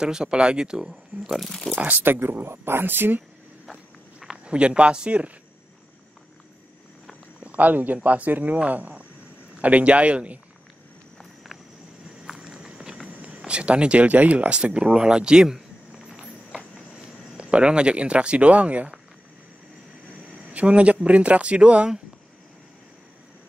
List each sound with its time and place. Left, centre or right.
0.0 s speech: centre
2.0 s speech: right
4.5 s speech: right
7.3 s speech: right
12.4 s walk: centre
13.5 s speech: right
16.1 s clip-clop: centre
17.4 s speech: right
20.5 s speech: right